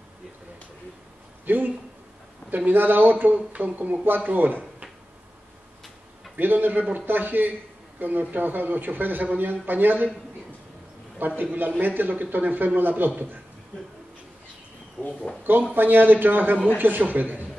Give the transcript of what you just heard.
De un terminal a otro son como 4 horas. ¿Vieron el reportaje cuando los trabajadores, los choferes se ponían pañales? Particularmente los que están enfermos de la próstata. Con pañales trabajan muchos choferes.